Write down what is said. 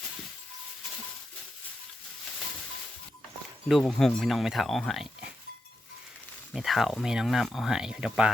ດູບັກຫຸ່ງພີ່น้อง แม่เฒ่าเอาให้ แม่เฒ่าแม่น้องน้ำเอาให้พี่น้อง ป่